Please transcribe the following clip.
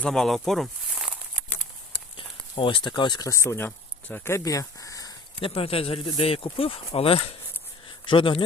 Зламала опору. Ось така ось красуня. Це акебія. Не пам'ятаю взагалі, де я її купив, але жодного дня.